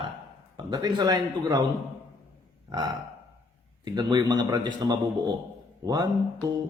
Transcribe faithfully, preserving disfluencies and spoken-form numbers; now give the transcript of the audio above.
Pagdating sa line to ground, ah, tignan mo yung mga branches na mabubuo. one, two,